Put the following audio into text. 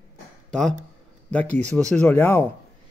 Tá? Daqui, se vocês olhar, ó.